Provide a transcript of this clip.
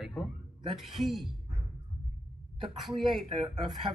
That He, the creator of heaven.